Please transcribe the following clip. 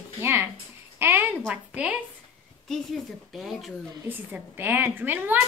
Yeah. And what's this? This is a bedroom. This is a bedroom. And what